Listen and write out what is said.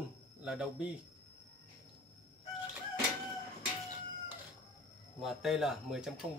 Là đầu bi và TL 10.03.